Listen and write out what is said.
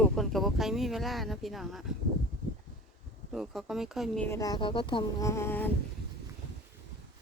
ลูกคนก็บ่ใครมีเวลานะพี่น้องอะ ลูกเขาก็ไม่ค่อยมีเวลาเขาก็ทำงาน